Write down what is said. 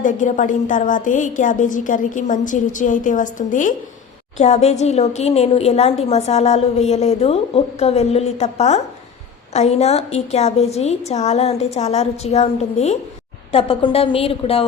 దగ్గర పడిన తర్వాతే ఈ క్యాబేజీ కర్రీకి మంచి రుచి అయితే వస్తుంది. క్యాబేజీలోకి నేను ఎలాంటి మసాలాలు వేయలేదు, ఒక్క వెల్లుల్లి తప్ప. అయినా ఈ క్యాబేజీ చాలా అంటే చాలా రుచిగా ఉంటుంది. తప్పకుండా మీరు కూడా.